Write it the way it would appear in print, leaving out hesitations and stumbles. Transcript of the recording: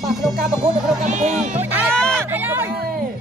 បាទក្នុងការប្រកួតនៅក្នុងកម្មវិធី។